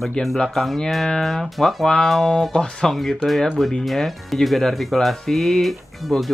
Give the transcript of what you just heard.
Bagian belakangnya, wow, kosong gitu ya bodinya. Ini juga ada artikulasi, ball.